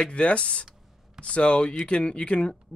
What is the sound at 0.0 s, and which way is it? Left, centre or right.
Speech, left.